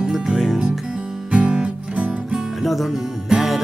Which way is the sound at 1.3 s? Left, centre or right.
Right.